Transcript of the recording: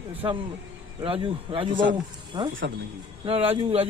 সাম রাজু বাবু, হ্যাঁ। প্রসাদ নাকি? না, রাজু।